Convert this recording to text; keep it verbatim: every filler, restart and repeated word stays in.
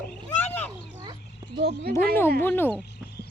বুনু বুনু।